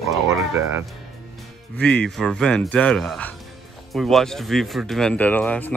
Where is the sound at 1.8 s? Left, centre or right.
Centre.